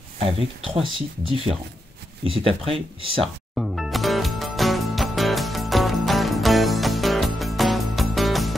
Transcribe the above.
Avec trois sites différents. Et c'est après ça.